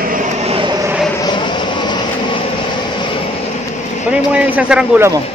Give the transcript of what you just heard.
Kunin mo nga yung isang saranggola mo.